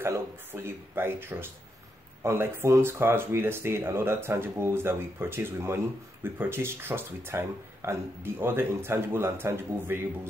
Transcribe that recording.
Cannot fully buy trust. Unlike phones, cars, real estate, and other tangibles that we purchase with money, we purchase trust with time and the other intangible and tangible variables.